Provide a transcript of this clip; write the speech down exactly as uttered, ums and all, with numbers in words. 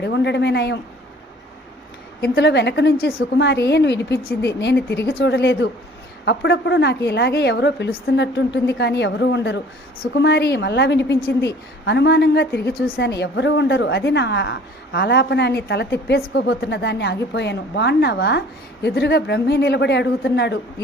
ఉండడమే నయం. ఇంతలో వెనక నుంచి సుకుమారి అని వినిపించింది. నేను తిరిగి చూడలేదు. అప్పుడప్పుడు నాకు ఇలాగే ఎవరో పిలుస్తున్నట్టుంటుంది, కానీ ఎవరూ ఉండరు. సుకుమారి మళ్ళా వినిపించింది. అనుమానంగా తిరిగి చూశాను. ఎవరూ ఉండరు. అది నా ఆలాపనాన్ని తల తిప్పేసుకోబోతున్న దాన్ని ఆగిపోయాను. బాగున్నావా? ఎదురుగా బ్రహ్మి నిలబడి అడుగుతున్నాడు.